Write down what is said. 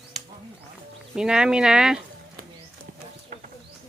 มีนา มีนา